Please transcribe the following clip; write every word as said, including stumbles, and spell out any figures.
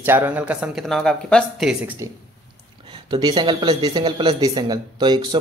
चारों एंगल का सम कितना होगा आपके पास? Three sixty. तो this angle plus this angle plus this angle, तो एक सौ।